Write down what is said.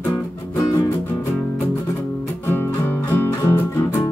(no speech)